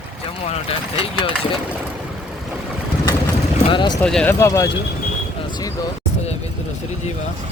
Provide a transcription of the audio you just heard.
જમવાનો ટાઈમ થઈ ગયો છે. આ રસ્તો છે રભા બાજુ, આ સીધો રસ્તો છે મિત્રો શ્રીજીમાં.